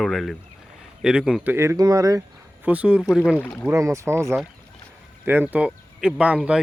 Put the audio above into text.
উড়াই লিব এরকম। তো এরকম আরে প্রচুর পরিমাণ গুড়া মাছ পাওয়া যায়। তেন তো এই বান্দাই।